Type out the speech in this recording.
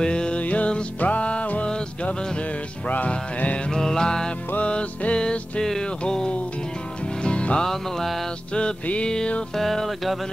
William Spry was Governor Spry, and life was his to hold. On the last appeal fell a governor.